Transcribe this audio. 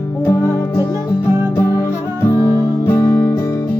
Huwag ka nang kabahan.